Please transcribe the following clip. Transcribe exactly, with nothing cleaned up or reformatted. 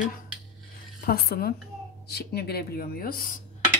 Pastanın şeklini görebiliyor muyuz?